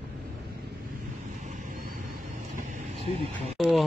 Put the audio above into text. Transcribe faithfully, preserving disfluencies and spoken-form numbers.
तो।